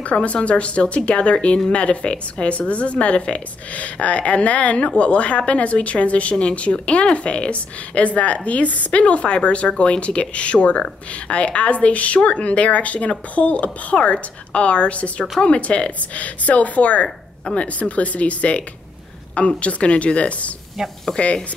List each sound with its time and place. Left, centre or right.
0.0 s a woman's voice: left